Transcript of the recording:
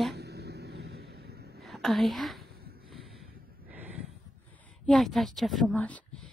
Aia. Ia uitați ce frumos.